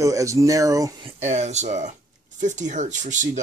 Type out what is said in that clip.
As narrow as 50 hertz for CW.